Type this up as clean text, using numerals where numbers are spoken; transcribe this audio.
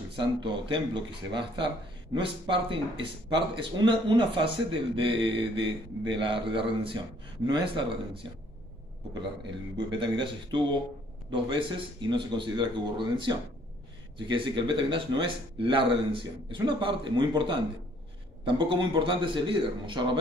El santo templo que se va a estar, no es parte, es una fase de la redención, no es la redención. Porque el Bet HaMikdash estuvo dos veces y no se considera que hubo redención. Eso quiere decir que el Bet HaMikdash no es la redención, es una parte muy importante. Tampoco muy importante es el líder, Moshe.